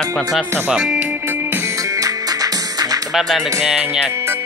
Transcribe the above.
Quan sát sản phẩm. Các bác đang được nghe nhạc.